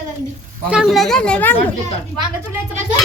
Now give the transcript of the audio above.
चांगलं झालंय वांग. वांग.